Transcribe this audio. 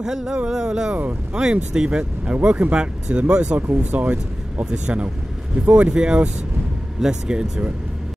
Hello, hello, hello. I am Stephen and welcome back to the motorcycle side of this channel. Before anything else, let's get into it.